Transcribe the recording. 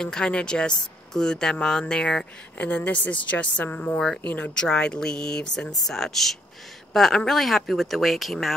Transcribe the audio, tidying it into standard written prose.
And kind of just glued them on there. And then this is just some more, you know, dried leaves and such. But I'm really happy with the way it came out.